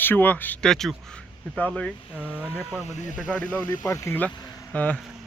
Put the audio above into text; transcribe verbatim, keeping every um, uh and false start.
Shiva statue इथं आलोय अं, नेपाळमध्ये. इथं गाडी लावली पार्किंगला.